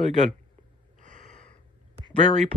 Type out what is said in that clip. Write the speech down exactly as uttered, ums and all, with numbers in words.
Really good. Very.